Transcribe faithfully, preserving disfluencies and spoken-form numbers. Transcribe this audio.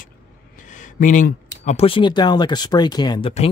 Meaning I'm pushing it down like a spray can. The paint